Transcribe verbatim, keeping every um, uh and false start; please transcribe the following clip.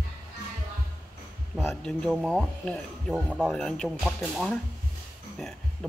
បាទយើងយកមកនេះយកមកដល់កន្លែងជុំផុតគេមកអស់ណានេះ។